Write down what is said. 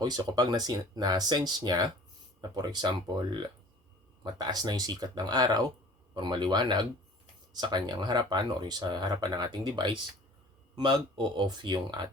Okay, so kapag na-sense niya na, for example, mataas na yung sikat ng araw or maliwanag sa kanyang harapan or sa harapan ng ating device, mag-o-off yung